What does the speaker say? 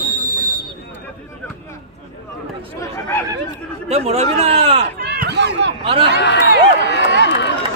Te morabi na. Mara.